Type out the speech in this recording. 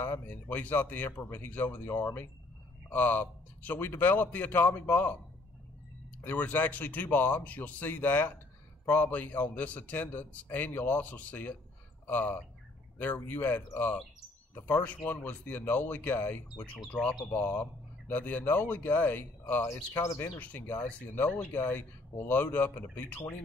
And well, he's not the emperor, but he's over the army. So we developed the atomic bomb. There was actually two bombs. You'll see that probably on this attendance, and you'll also see it. There you had the first one was the Enola Gay, which will drop a bomb. Now the Enola Gay, it's kind of interesting, guys. The Enola Gay will load up in a B-29.